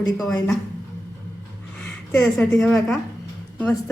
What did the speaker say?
थोडी कवायना त्याच्यासाठी हे बघा मस्त.